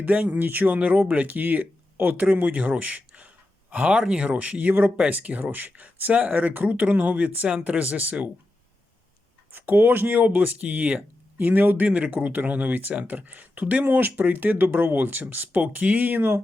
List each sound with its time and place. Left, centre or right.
0.0 s speech: right
9.5 s speech: right
11.9 s speech: right